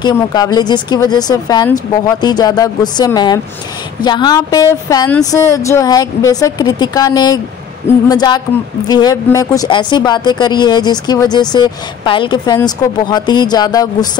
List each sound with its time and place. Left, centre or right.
0.0 s speech: centre